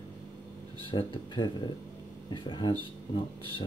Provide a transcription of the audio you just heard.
To set the pivot, if it has not set.